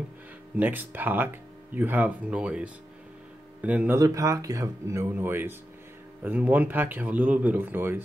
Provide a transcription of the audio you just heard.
Next pack, you have noise. In another pack, you have no noise. In one pack, you have a little bit of noise.